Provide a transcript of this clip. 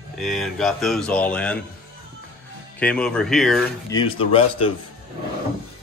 And got those all in. Came over here, used the rest of